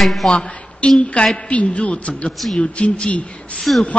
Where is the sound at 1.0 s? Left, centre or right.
Left.